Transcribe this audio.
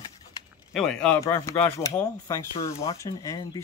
Anyway, Brian from Garage Mahal, thanks for watching and be